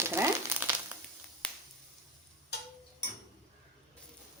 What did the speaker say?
இருக்கிறேன்.